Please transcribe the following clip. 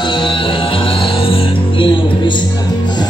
Ina Priska.